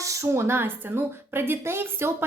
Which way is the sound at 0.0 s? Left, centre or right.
Right.